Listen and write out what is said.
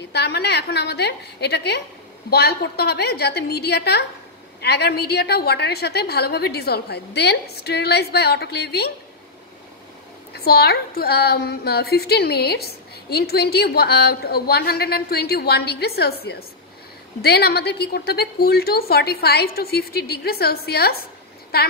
তার মানে এখন আমাদের এটাকে বয়েল করতে হবে যাতে মিডিয়াটা, অ্যাগার মিডিয়াটা ওয়াটারের সাথে ভালোভাবে ডিসলভ হয়। Then sterilize by autoclaving for 15 minutes in 121 degree Celsius. Then আমাদের কি করতে হবে? Cool to 45 to 50 degree Celsius. তার